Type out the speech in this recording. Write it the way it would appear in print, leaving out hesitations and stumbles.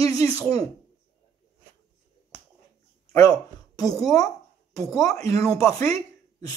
Ils y seront. Alors, pourquoi ils ne l'ont pas fait?